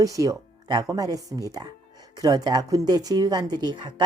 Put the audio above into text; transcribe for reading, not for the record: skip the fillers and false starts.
것이요 라고 말했습니다. 그러자 군대 지휘관들이 가까이